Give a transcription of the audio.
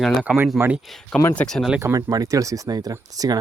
Comment ಮಾಡಿ, comment ಸೆಕ್ಷನಲ್ಲಿ comment ಮಾಡಿ ತಿಳಿಸಿ ಸ್ನೇಹಿತರೆ. ಸಿಗೋಣ.